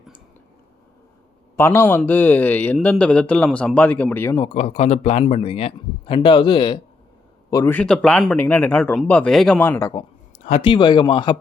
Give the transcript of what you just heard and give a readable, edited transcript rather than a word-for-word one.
பணம் வந்து எந்தெந்த விதத்தில் நம்ம சம்பாதிக்க முடியும்னு உட்காந்து பிளான் பண்ணுவீங்க. ரெண்டாவது, ஒரு விஷயத்தை பிளான் பண்ணிங்கன்னா இந்த நாள் ரொம்ப வேகமாக நடக்கும். அதிவேகமாக.